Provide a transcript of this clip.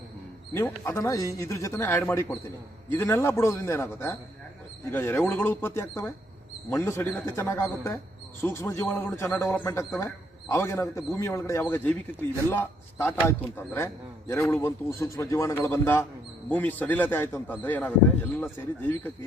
ನೀವು ಅದನ್ನ ಇದ್ರ ಜೊತೆನೆ ಆ್ಯಡ್ ಮಾಡಿ ಕೊಡ್ತೀನಿ. ಇದನ್ನೆಲ್ಲ ಬಿಡೋದ್ರಿಂದ ಏನಾಗುತ್ತೆ, ಈಗ ಎರೆಹುಳುಗಳು ಉತ್ಪತ್ತಿ ಆಗ್ತವೆ, ಮಣ್ಣು ಸಡಿಲತೆ ಚೆನ್ನಾಗಾಗುತ್ತೆ, ಸೂಕ್ಷ್ಮ ಜೀವಾಣುಗಳು ಚೆನ್ನಾಗಿ ಡೆವಲಪ್ಮೆಂಟ್ ಆಗ್ತವೆ. ಆವಾಗ ಏನಾಗುತ್ತೆ, ಭೂಮಿ ಒಳಗಡೆ ಯಾವಾಗ ಜೈವಿಕ ಕ್ರಿಯೆ ಇವೆಲ್ಲ ಸ್ಟಾರ್ಟ್ ಆಯ್ತು ಅಂತಂದ್ರೆ, ಎರೆಹುಳು ಬಂತು, ಸೂಕ್ಷ್ಮ ಜೀವಾಣುಗಳು ಬಂದ, ಭೂಮಿ ಸಡಿಲತೆ ಆಯ್ತು ಅಂತಂದ್ರೆ ಏನಾಗುತ್ತೆ, ಎಲ್ಲ ಸೇರಿ ಜೈವಿಕ ಕ್ರಿಯೆ.